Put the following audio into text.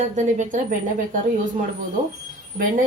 ಜಾಗದಲ್ಲಿ ಬೇಕಾದ್ರೆ ಬೆಣ್ಣೆ ಬೇಕಾದ್ರೂ ಯೂಸ್ ಮಾಡ್ಬೋದು. ಬೆಣ್ಣೆ.